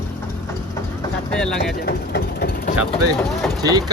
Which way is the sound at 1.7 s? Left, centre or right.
Left.